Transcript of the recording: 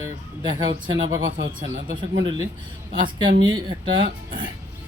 দেখা হচ্ছে না বা কথা হচ্ছে না। দর্শক মণ্ডলী, আজকে আমি একটা